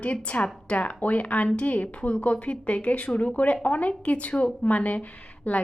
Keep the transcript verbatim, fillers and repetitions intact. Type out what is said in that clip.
ছাদটা, ওই আন্টি ফুলকপির থেকে শুরু করে অনেক কিছু মানে।